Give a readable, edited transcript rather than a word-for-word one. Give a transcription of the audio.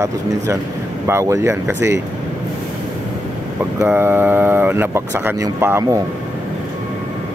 Minsan bawal yan kasi pagka nabaksakan yung paa mo.